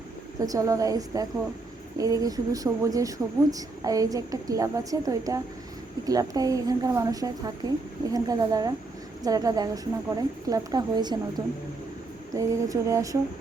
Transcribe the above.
তো চলো গাইস দেখো, এদিকে শুধু সবুজে সবুজ। আর এই যে একটা ক্লাব আছে, তো এটা এই ক্লাবটাই এখানকার মানুষরা থাকে, এখানকার দাদারা যারা এটা দেখাশোনা করে। ক্লাবটা হয়েছে নতুন। তো এদিকে চলে আসো।